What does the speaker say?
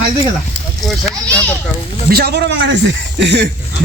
দেখে যা। বিশাল বড় বাঙাল আছে।